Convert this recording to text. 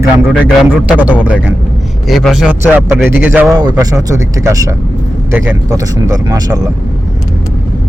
গ্রাম রোডে, গ্রাম রোডটা কত বড় দেখেন। এই পাশে হচ্ছে আপনার এদিকে যাওয়া, ওই পাশে হচ্ছে ওদিক থেকে আসা। দেখেন কত সুন্দর, মাশাআল্লাহ।